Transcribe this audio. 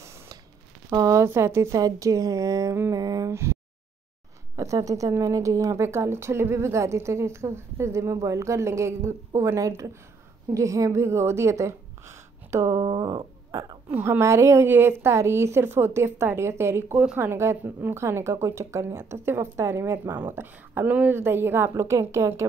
और साथ ही साथ जो है मैंने जो यहाँ पे काले छोले भी भिगा दिए थे, जिसको सर्दी में बॉईल कर लेंगे, ओवरनाइट जो है भिगो दिए थे। तो हमारे यहाँ ये इफ्तारी सिर्फ होती है, इफ्तारी और सहरी, कोई खाने का कोई चक्कर नहीं आता, सिर्फ इफ्तारी में एहतमाम होता है। आप लोग मुझे बताइएगा आप लोग क्या क्या क्या।